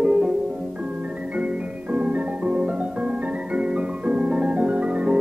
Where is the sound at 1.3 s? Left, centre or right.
Centre.